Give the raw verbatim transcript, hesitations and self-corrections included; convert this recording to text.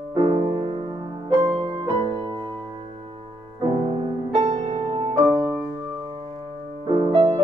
(no speech)